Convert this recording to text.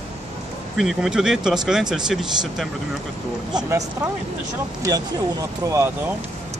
Quindi, come ti ho detto, la scadenza è il 16 settembre 2014. Guarda, stranamente ce l'ho qui, anch'io uno ho trovato.